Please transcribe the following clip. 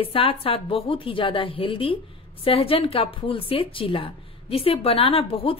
साथ साथ बहुत ही ज्यादा हेल्दी सहजन का फूल से चीला, जिसे बनाना बहुत।